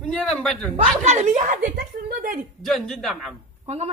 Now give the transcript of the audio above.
Ni tan mbaɗɗon. Baaba galle mi yahat de taxi ɗum ɗo dari. Joni jiɗɗam am. Ko ngam.